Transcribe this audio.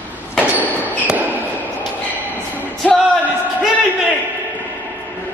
This return is killing me!